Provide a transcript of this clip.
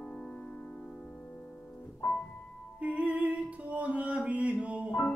営みの。